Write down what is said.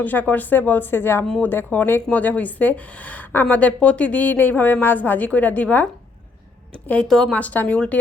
প্রশংসা করছে, বলছে যে আম্মু দেখো অনেক মজা হইছে, আমাদের প্রতিদিন এইভাবে মাছ ভাজি কইরা দিবা। এই তো মাছটা আমি উল্টে।